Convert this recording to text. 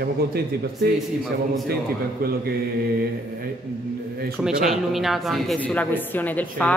Siamo contenti per te, Sì, ma siamo contenti per quello che hai Come ci hai superato. illuminato anche sulla questione del